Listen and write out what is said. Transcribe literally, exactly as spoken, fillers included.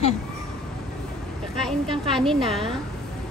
Kakain kang kanin, ah.